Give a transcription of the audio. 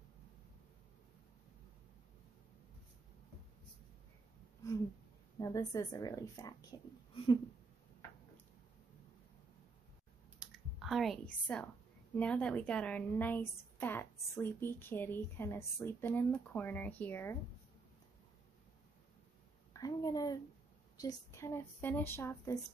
Now this is a really fat kitty. Alrighty, so now that we got our nice fat sleepy kitty kind of sleeping in the corner here, I'm gonna just kind of finish off this.